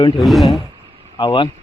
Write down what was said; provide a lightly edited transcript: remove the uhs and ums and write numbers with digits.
ठेवली नाही आव्हान.